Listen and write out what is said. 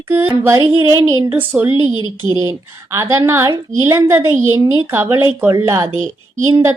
நான் வருகிறேன் என்று சொல்லி இருக்கிறேன். அதனால் இழந்ததை எண்ணி கவலை கொள்ளாதே. இந்த